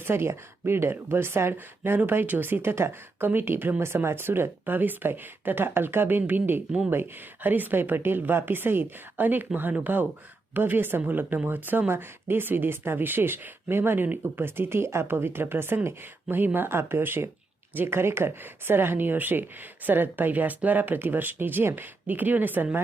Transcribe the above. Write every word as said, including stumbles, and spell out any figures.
સરિયા builder Valsad, Nanubhai Joshi તથા committee બ્રહ્મ સમાજ સુરત, ભાવેશભાઈ તથા અલકાબેન ભિંડે મુંબઈ, હરીશભાઈ પટેલ વાપી સહિત અનેક મહાનુભાવો. ભવ્ય સમૂહ લગ્ન મહોત્સવમાં દેશ વિદેશના વિશેષ મહેમાનોની ઉપસ્થિતિ આ પવિત્ર પ્રસંગને મહિમા આપ્યો છે, જે ખરેખર સરાહનીય છે. શરદભાઈ વ્યાસ દ્વારા પ્રતિવર્ષની જેમ દીકરીઓને સન્માન.